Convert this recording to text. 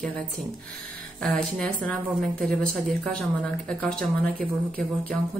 Եկեղեցին։ Չնայած նրան, որ մենք դեռևս շատ երկար ժամանակ, կարճ ժամանակ է, որ հոգևոր կյանք։